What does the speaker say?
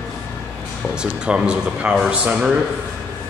Also comes with a power sunroof.